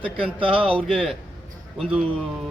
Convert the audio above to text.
ತಕ್ಕಂತಹ ಅವ್ರಿಗೆ ಒಂದು.